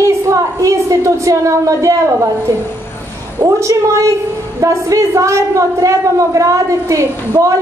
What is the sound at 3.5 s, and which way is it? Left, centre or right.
A woman's voice, right.